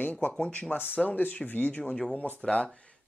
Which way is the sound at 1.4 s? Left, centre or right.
Left.